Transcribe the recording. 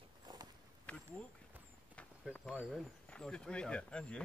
Good walk. Bit tiring. Nice Good to meet you. And you.